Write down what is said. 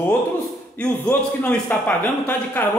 Outros, e os outros que não estão pagando, tá de carona.